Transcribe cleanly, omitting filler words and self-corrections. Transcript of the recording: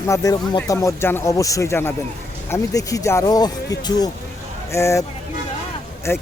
আপনাদের মতামত অবশ্যই জানাবেন। আমি দেখি যে আরও কিছু।